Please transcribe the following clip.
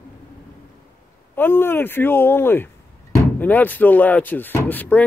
Unleaded fuel only. And that still latches. The spring.